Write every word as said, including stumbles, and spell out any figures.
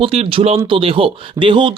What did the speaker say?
দম্পতির ঝুলন্ত দেহ দেহ।